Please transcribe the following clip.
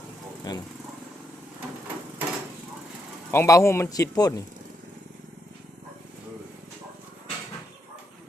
นั่น ของบ่าวโฮมมันชิดโพดนี่